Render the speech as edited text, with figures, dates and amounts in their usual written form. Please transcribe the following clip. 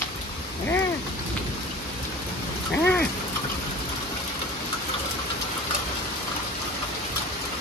(no speech)